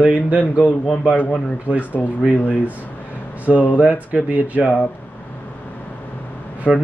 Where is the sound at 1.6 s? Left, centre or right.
Right.